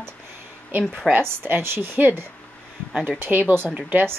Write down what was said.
impressed, and she hid under tables, under desks.